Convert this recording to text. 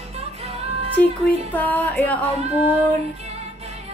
Chiquita, ya ampun.